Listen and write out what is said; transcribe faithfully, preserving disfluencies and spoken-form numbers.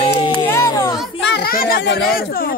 Quiero. Quiero.